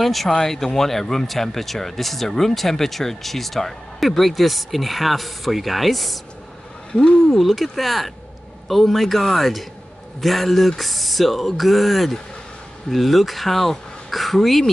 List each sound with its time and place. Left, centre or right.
0.0 s speech: centre
6.9 s speech: centre
7.3 s speech: centre